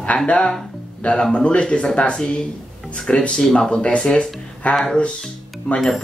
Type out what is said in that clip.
Anda dalam menulis disertasi, skripsi maupun tesis harus menyebut.